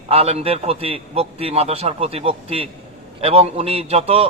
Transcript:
আলেমদের প্রতি ভক্তি, মাদ্রাসার প্রতি ভক্তি, এবং উনি যত